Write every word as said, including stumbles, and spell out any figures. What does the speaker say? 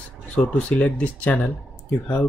So to select this channel, you have